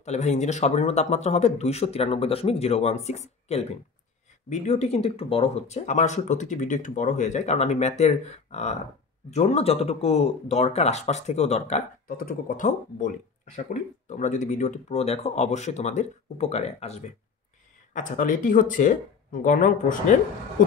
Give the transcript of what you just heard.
তাহলে ভাই ইঞ্জিনের সর্বনিম্ন তাপমাত্রা হবে 293.016 কেলভিন। ভিডিওটি কিন্তু একটু বড় হচ্ছে, আমার আসলে প্রতিটি ভিডিও একটু বড় হয়ে যায়, কারণ আমি ম্যাথের জন্য যতটুকু দরকার, আশপাশ থেকেও দরকার, ততটুকু কথাও বলি। আশা করি তোমরা যদি ভিডিওটি পুরো দেখো অবশ্যই তোমাদের উপকারে আসবে। আচ্ছা, তাহলে এটি হচ্ছে গ নং প্রশ্নের।